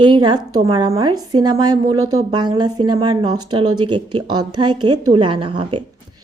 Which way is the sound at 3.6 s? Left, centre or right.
Right.